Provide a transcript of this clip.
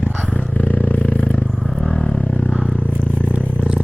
(no speech)